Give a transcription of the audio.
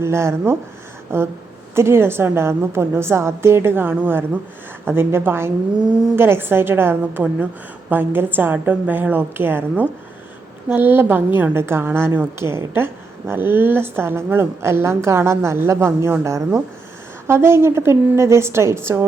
ഇല്ലായിരുന്നു. ഒത്തിരി രസമുണ്ടായിരുന്നു. പൊന്നൂസ് ആദ്യമായിട്ട് കാണുമായിരുന്നു. അതിന്റെ ഭയങ്കര എക്സൈറ്റഡ് ആയിരുന്നു പൊന്നു. ഭയങ്കര ചാട്ടവും ബഹളമൊക്കെ ആയിരുന്നു. നല്ല ഭംഗിയുണ്ട് കാണാനും ഒക്കെ ആയിട്ട്. നല്ല സ്ഥലങ്ങളും എല്ലാം കാണാൻ നല്ല ഭംഗിയുണ്ടായിരുന്നു. അത് കഴിഞ്ഞിട്ട് പിന്നെ ഇതേ സ്ട്രൈറ്റ്.